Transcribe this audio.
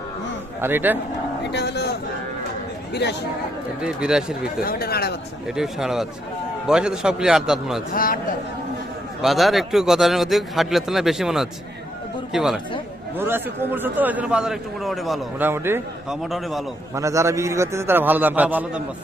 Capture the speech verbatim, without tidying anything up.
আর এটা? এটা হলো বিরাশি। এটি বিরাশির ভিতর। ওটা নাড়া বাচ্চা। এটি সাড়ে বাচ্চা। বয়সে তো সবগুলি আট দাঁত মনে হচ্ছে। হ্যাঁ, আট দাঁত। বাজার একটু গতানুগতিক হাটগুলোর তুলনায় বেশি মনে হচ্ছে, কি বলেন? গরু আজকে কম উঠছে তো, ওই জন্য বাজার একটু মোটামুটি ভালো। মোটামুটি। হ্যাঁ, মোটামুটি ভালো। মানে যারা বিক্রি করতেছে তারা ভালো দাম পাচ্ছে। হ্যাঁ, ভালো দাম পাচ্ছে।